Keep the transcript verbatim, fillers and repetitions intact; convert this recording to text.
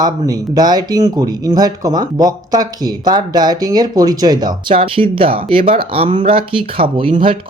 লাভ নেই, ডায়েটিং করি। Inverted comma. বক্তা কে? তার ডায়েটিং এর পরিচয় দাও। চার, খিদা, এবার আমরা কি খাবো? ইনভার্টেড।